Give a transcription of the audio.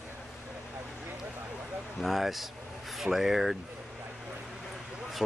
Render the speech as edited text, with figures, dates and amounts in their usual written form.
Nice flared.